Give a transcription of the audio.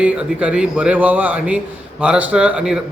अधिकारी बरे व्हावा आणि महाराष्ट्र आणि.